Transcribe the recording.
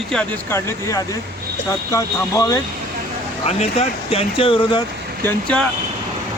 आदेश काढलेत, हे आदेश तात्काळ थांबवावेत, अन्यथा त्यांच्या विरोधात त्यांच्या.